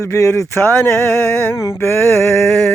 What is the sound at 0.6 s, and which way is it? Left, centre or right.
Male singing, centre.